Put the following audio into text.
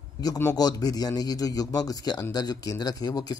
युग्मकोद्भिद यानी कि जो युग्मक उसके अंदर जो केंद्रक है वो किस